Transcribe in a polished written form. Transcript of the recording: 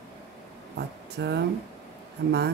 Battım. Hemen.